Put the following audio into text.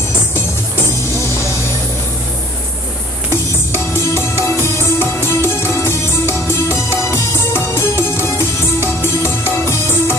(no speech)